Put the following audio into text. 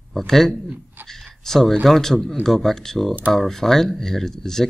Okay, so we're going to go back to our file here,